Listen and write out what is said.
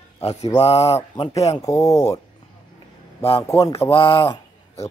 อาจสิว่ามันแพงโพด บางคนก็ว่า